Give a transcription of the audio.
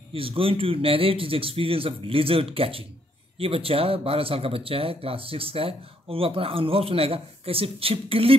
Is going to narrate his experience of lizard catching. ये बच्चा 12 साल का बच्चा है, क्लास 6 का है, और वो अपना अनुभव सुनाएगा कैसे छिपकली।